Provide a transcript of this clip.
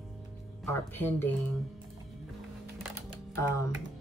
are pending.